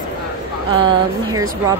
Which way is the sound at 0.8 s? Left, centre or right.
Centre.